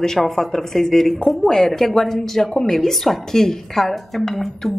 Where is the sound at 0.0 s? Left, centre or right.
Centre.